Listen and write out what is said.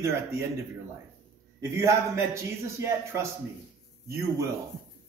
There at the end of your life. If you haven't met Jesus yet, trust me, you will.